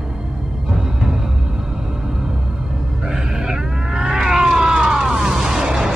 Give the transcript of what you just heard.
(no speech)